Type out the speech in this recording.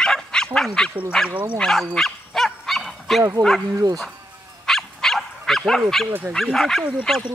Unde e cățelul ăsta? Că la mult l-am văzut. E acolo din jos. Cățelul acela ce-ai zis? Un cățel de 4.